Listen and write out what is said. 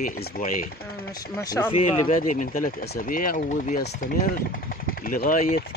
أسبوعين. ما شاء الله. وفي اللي بادئ من 3 أسابيع وبيستمر لغاية.